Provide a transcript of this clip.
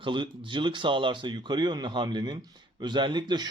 Kalıcılık sağlarsa yukarı yönlü hamlenin özellikle